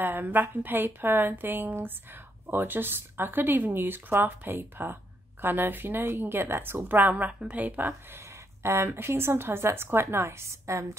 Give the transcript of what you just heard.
Wrapping paper and things, or just, I could even use craft paper, kind of, you know, you can get that sort of brown wrapping paper. I think sometimes that's quite nice.